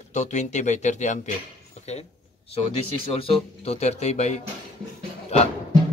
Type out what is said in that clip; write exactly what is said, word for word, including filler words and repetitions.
two twenty by thirty ampere. Okay. So this is also two thirty by uh,